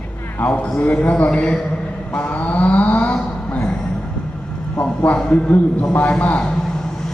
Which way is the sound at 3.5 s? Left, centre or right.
Left.